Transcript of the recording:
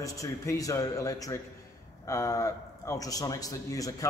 To piezoelectric ultrasonics that use a